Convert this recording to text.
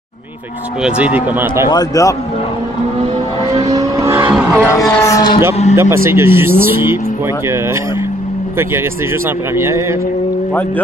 Fait que tu pourrais dire des commentaires. Ouais, le Dop. Dop essaye de justifier pourquoi il est resté juste en première. Ouais, le